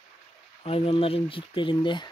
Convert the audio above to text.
Hayvanların ciltlerinde.